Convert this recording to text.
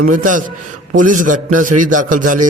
मिळताच पोलीस घटनास्थळी दाखल झाले.